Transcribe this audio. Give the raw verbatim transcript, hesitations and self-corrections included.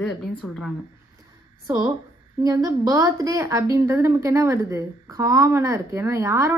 அப்படின்னு சொல்கிறாங்க. ஸோ இங்கே வந்து பர்த்டே அப்படின்றது நமக்கு என்ன வருது? காமனாக இருக்குது. ஏன்னா யாரோட